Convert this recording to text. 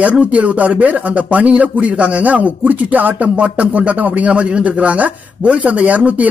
276 பேர் அந்த பணியில கூடியிருக்காங்க. அவங்க குடிச்சிட்டு ஆட்டம் பாட்டம் கொண்டாட்டம் அப்படிங்கிற மாதிரி இருந்திருக்காங்க. போலீஸ் அந்த 200.